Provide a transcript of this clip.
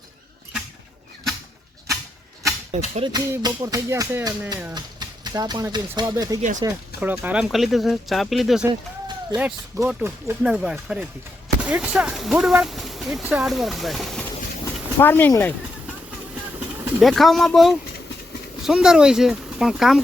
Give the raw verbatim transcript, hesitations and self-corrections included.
ફરીથી બપોર થઈ ગયા છે અને ચા પાણી પીને સવા બે થઈ ગયા છે. થોડોક આરામ કરી લીધો છે, ચા પી લીધો છે. Let's go to ઉપનરભાઈ ફરીથી. It's a good work, it's a hard work ભાઈ. ફાર્મિંગ લાઈફ દેખાવમાં બહુ સુંદર હોય છે, પણ કામ.